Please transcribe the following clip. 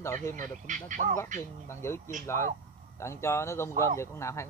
Rồi thêm rồi cũng đánh quát thêm bằng giữ chim lại, tặng cho nó gom gom về con nào hay.